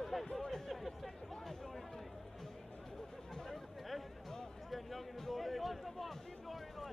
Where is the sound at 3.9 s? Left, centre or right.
Centre.